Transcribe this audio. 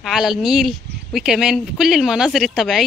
على النيل، وكمان بكل المناظر الطبيعية.